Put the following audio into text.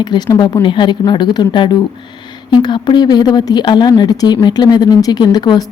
కృష్ణబాబు నిహారికను అడుగుతుంటాడు. ఇంకా అప్పుడే వేదవతి అలా నడిచి మెట్ల మీద నుంచి కిందకు వస్తూ.